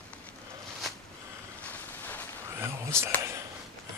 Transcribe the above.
What the hell was that?